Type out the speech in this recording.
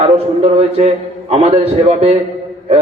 আরও সুন্দর হয়েছে। আমাদের সেভাবে।